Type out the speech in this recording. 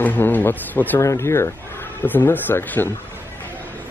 What's around here? What's in this section?